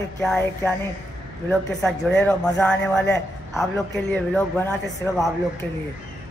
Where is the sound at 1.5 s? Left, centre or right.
Centre.